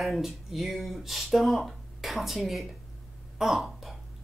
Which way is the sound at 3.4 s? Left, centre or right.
Centre.